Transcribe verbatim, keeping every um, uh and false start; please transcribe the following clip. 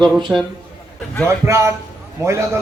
হোসেন। জয়পুরহাট মহিলা দল।